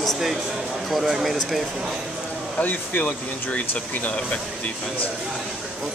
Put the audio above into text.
Mistake, quarterback made us pay for it. How do you feel like the injury to Pina affected the defense? Well,